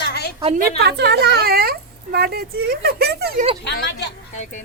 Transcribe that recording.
आणि मी पाचवाला आहे माड्याची.